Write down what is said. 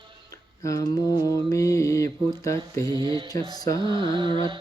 Namo me buddhatejasā.